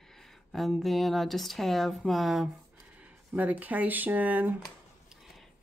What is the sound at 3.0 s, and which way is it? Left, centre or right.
Speech, right.